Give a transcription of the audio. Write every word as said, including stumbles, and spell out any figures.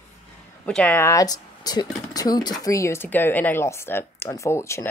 which I had two, two to three years ago, and I lost it, unfortunately.